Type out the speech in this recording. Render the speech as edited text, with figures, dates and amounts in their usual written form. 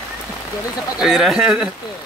Yo le hice para que Mira.